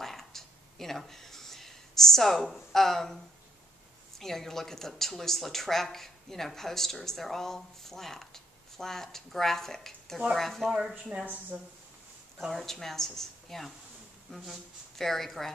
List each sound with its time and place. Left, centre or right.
0.0 s a sound: centre
4.2 s speech: centre
11.5 s speech: right
12.4 s speech: centre